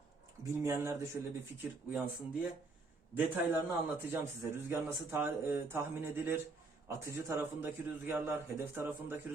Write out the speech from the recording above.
Bilmeyenler de şöyle bir fikir uyansın diye detaylarını anlatacağım size. Rüzgar nasıl tahmin edilir? Atıcı tarafındaki rüzgarlar, hedef tarafındaki